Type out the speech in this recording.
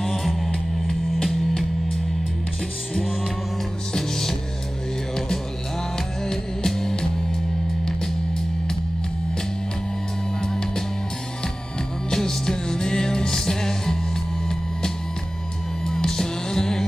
Who just wants to share your life. I'm just an insect turning.